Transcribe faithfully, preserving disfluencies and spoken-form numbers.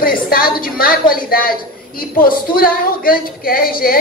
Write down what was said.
Prestado de má qualidade e postura arrogante, porque a R G E